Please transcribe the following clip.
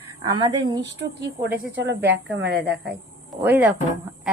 আমাদের মিষ্টু কি করেছে চলো ব্যাক ক্যামেরায় দেখাই। ওই দেখো।